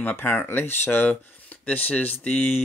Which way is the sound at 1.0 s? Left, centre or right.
Left.